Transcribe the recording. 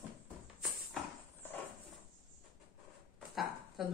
Tá.